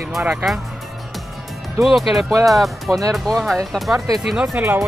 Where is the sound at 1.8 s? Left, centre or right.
Centre.